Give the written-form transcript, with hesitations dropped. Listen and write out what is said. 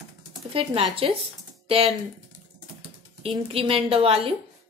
If it matches, then increment the value.